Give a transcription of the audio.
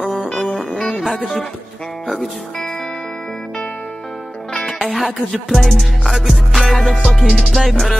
How could you? How could you? Hey, how could you play me? How could you play me? How the fuck can you play me?